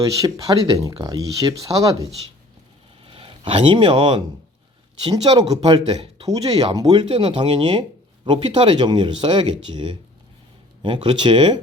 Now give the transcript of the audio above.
18이 되니까 24가 되지. 아니면 진짜로 급할 때, 도저히 안 보일 때는 당연히 로피탈의 정리를 써야겠지. 예, 그렇지.